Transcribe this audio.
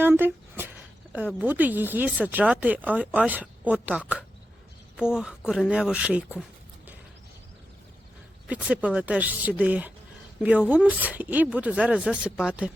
Буду її саджати ось отак, по кореневу шийку. Підсипала теж сюди біогумус і буду зараз засипати.